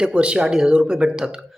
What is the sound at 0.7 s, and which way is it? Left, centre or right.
Speech, centre.